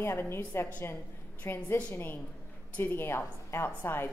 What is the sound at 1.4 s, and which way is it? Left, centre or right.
A woman's voice, left.